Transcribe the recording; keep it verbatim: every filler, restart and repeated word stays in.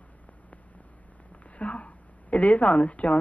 So, it is Honest John.